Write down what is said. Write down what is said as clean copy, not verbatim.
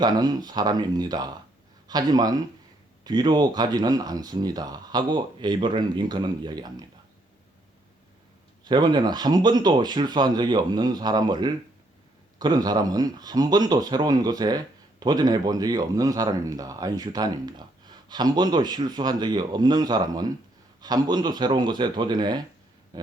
가는 사람입니다. 하지만 뒤로 가지는 않습니다. 하고 에이브러햄 링컨은 이야기합니다. 세 번째는 한 번도 실수한 적이 없는 사람을, 그런 사람은 한 번도 새로운 것에 도전해 본 적이 없는 사람입니다. 아인슈타인입니다. 한 번도 실수한 적이 없는 사람은 한 번도 새로운 것에 도전해